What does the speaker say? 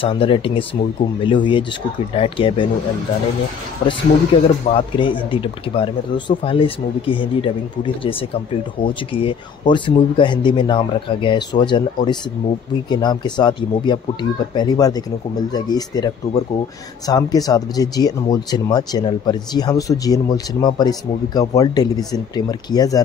शानदार रेटिंग इस मूवी को मिली हुई है, जिसको कि डायरेक्ट किया है बेनू एमदानी ने। और इस मूवी की अगर बात करें हिंदी डब के बारे में तो दोस्तों फाइनली इस मूवी की हिंदी डबिंग पूरी तरह से कंप्लीट हो चुकी है और इस मूवी का हिंदी में नाम रखा गया है स्वजन। और इस मूवी के नाम के साथ ये मूवी आपको टीवी पर पहली बार देखने को मिल जाएगी इस 13 अक्टूबर को शाम के 7 बजे जी अनमोल सिनेमा चैनल पर। जी हाँ दोस्तों, जी अनमोल सिनेमा पर इस मूवी का world television premiere किया जा